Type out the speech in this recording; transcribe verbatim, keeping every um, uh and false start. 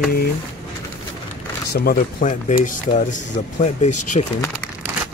Some other plant-based, uh, this is a plant-based chicken.